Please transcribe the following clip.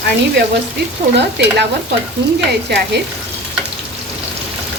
आणि व्यवस्थित थोडं तेलावर परतून घ्यायचे आहेत.